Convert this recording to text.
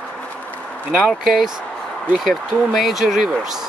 In our case, we have two major rivers.